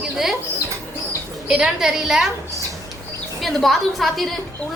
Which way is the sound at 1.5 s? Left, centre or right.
Centre.